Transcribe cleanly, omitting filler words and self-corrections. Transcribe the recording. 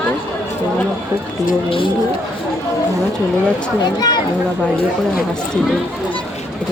ও আমার খুব প্রিয় বন্ধু। আমরা চলে যাচ্ছিলাম আর ওরা বাইকে করে আসছিল।